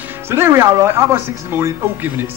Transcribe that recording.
So there we are, right, 6:30 in the morning, all giving it.